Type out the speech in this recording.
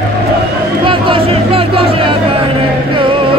Partagez, partagez.